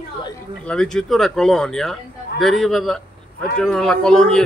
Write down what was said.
La dicitura colonia deriva da, facevano la colonia.